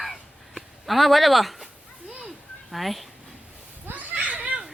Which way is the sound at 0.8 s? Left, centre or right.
Centre.